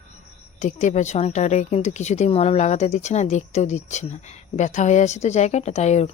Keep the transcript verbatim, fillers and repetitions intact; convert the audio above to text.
দেখতেই পাচ্ছ অনেক টাকা, কিন্তু কিছুতেই মলম লাগাতে দিচ্ছে না, দেখতেও দিচ্ছে না। ব্যথা হয়ে আছে তো জায়গাটা, তাই ওরকম।